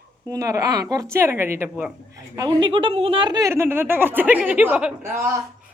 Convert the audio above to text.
മൂന്നാർ. ആ, കുറച്ച് നേരം കഴിയട്ടെ പോവാം. ആ ഉണ്ണിക്കുട്ടൻ മൂന്നാറിന് വരുന്നുണ്ട് കേട്ടോ, കുറച്ച് നേരം കഴിയുമ്പോ.